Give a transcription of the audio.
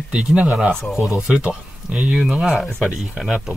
ていきながら行動するというのがやっぱりいいかなと。